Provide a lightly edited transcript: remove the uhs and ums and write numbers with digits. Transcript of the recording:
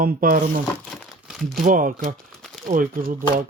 Амперну. 2 Ой, кажу 2.